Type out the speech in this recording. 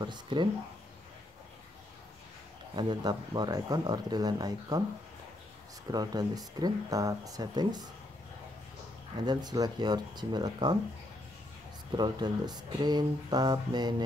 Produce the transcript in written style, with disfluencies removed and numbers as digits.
Screen and then tap more icon or three line icon. Scroll down the screen, tap settings, and then select your Gmail account. Scroll down the screen, tap manage.